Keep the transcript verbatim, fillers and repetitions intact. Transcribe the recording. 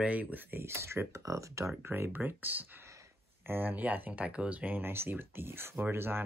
Gray with a strip of dark gray bricks. And yeah, I think that goes very nicely with the floor design.